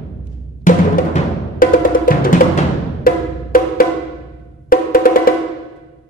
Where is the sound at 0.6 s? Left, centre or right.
Left.